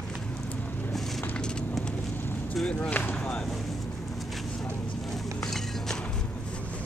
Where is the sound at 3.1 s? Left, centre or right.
Centre.